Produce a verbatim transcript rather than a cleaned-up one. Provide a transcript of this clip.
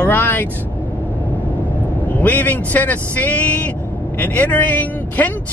All right, leaving Tennessee and entering Kentucky.